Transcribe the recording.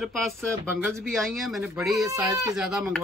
मेरे पास बंगल्स भी आई हैं, मैंने बड़ी साइज की ज़्यादा मंगवा।